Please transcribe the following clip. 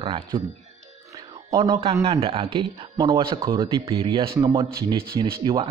Racun. Ana kang ngandhakake menawa segara Tiberias ngemot jinis-jinis iwak.